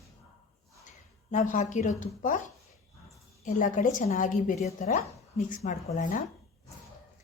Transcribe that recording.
ನಾವು ಹಾಕಿರೋ ತುಪ್ಪ ಎಲ್ಲ ಕಡೆ ಚೆನ್ನಾಗಿ ಬೆರೆಯೋ ಥರ ಮಿಕ್ಸ್ ಮಾಡ್ಕೊಳ್ಳೋಣ.